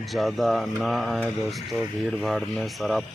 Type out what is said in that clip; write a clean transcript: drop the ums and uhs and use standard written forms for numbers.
ज़्यादा ना आए दोस्तों भीड़ भाड़ में शराब।